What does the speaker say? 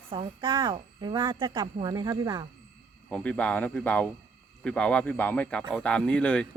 29 หรือว่าจะกลับหัวไหมคะพี่บ่าว ผมพี่บ่าวนะพี่บ่าวว่าพี่บ่าวไม่กลับเอาตามนี้เลย